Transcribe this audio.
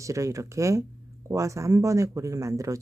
실을 이렇게 꼬아서 한 번에 고리를 만들어.